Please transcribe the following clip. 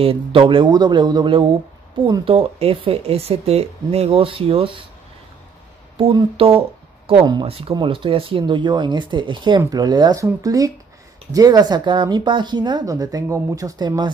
www.fstnegocios.com, así como lo estoy haciendo yo en este ejemplo. Le das un clic, llegas acá a mi página donde tengo muchos temas.